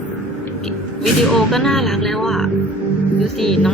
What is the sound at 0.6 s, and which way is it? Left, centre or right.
Speech, centre.